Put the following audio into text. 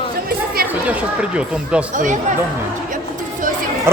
Судья сейчас придет, он даст данные. Я проти цього.